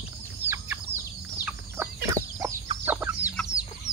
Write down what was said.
(no speech)